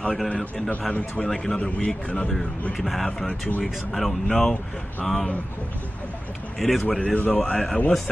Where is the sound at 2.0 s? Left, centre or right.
Left.